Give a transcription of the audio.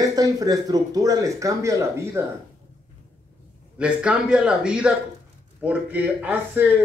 Esta infraestructura les cambia la vida. Les cambia la vida porque hace